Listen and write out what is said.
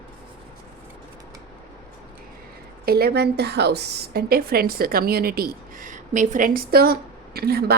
11th house అంటే friends, community. మీ ఫ్రెండ్స్తో.